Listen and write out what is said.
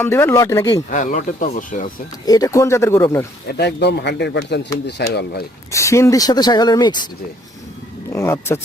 দাম দিবেন লটে নাকি? হ্যাঁ, লটে তো অবশ্যই আছে। এটা কোন জাতের গরু আপনার? এটা একদম 100% সিন্ধি সাইওয়াল ভাই। সিন্ধির সাথে সাইহলের মিক্স? জি। আচ্ছা।